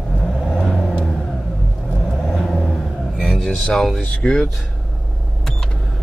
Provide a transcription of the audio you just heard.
Engine sound is good.